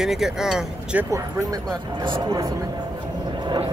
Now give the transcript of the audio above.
Can you get Jepo, bring me my scooter for me?